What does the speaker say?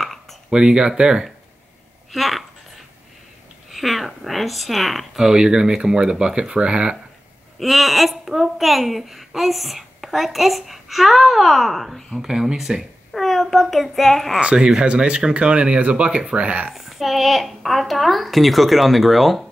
What do you got there? Hat. Hat, hat. Oh, you're going to make him wear the bucket for a hat? Yeah, it's broken. Let's put this hat on. Okay, let me see. I bucket the hat. So he has an ice cream cone and he has a bucket for a hat. Can you cook it on the grill?